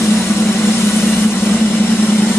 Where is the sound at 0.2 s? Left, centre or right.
Left.